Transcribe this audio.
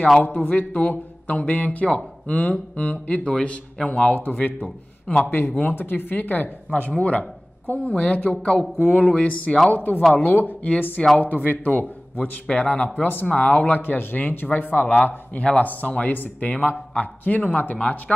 Autovetor. Também aqui, ó, 1, 1 e 2 é um autovetor. Uma pergunta que fica é, mas Mura, como é que eu calculo esse autovalor e esse autovetor? Vou te esperar na próxima aula que a gente vai falar em relação a esse tema aqui no Matemática.